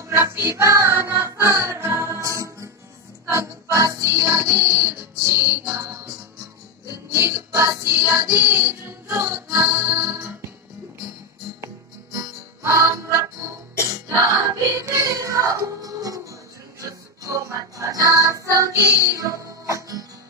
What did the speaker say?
Skanggipa siani ritchinga, gnigipa siani jringjrotna. Mamraku na·a bebe ra·o, jringjrot sukko man·pana salgio.